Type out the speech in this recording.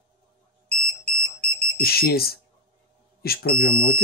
Išeis išprogramuoti.